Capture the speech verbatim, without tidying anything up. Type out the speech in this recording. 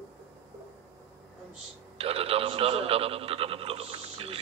Um, she, Da da dum dum dum dum dum.